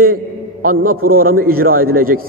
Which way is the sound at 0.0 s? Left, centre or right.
Right.